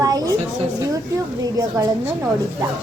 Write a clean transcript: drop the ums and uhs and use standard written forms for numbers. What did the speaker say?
YouTube ವಿಡಿಯೋಗಳನ್ನು ನೋಡಿದ್ದ.